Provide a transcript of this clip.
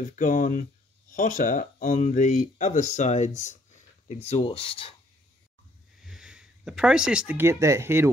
We've gone hotter on the other side's exhaust. The process to get that head